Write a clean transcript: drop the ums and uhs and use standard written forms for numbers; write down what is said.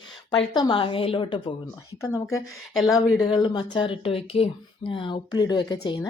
പഴുത്ത മാങ്ങയിലോട്ട് പോകുന്നു. ഇപ്പം നമുക്ക് എല്ലാ വീടുകളിലും അച്ചാറിട്ട് വയ്ക്കുകയും ഉപ്പിലിടുകയൊക്കെ ചെയ്യുന്ന.